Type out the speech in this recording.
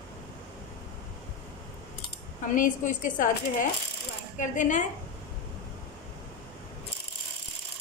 हमने इसको इसके साथ जो है ज्वाइंट कर देना है।